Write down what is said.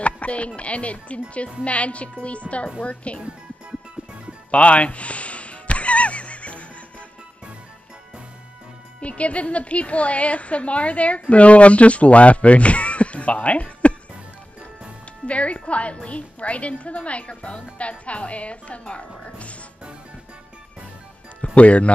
thing and it didn't just magically start working. Bye. You giving the people ASMR there? No, I'm just laughing. Bye. Very quietly, right into the microphone. That's how ASMR works. We're not.